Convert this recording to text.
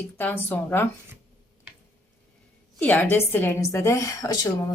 Sonra diğer destelerinizde de açılımınızı.